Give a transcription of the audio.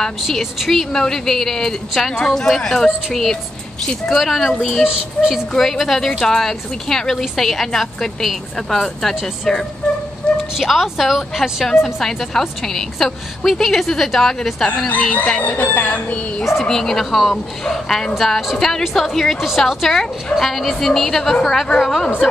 She is treat motivated, gentle with those treats. She's good on a leash. She's great with other dogs. We can't really say enough good things about Dutchess here. She also has shown some signs of house training. So we think this is a dog that has definitely been with a family, used to being in a home, and she found herself here at the shelter and is in need of a forever home. So